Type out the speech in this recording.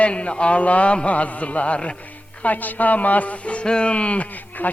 Alamazlar, kaçamazsın.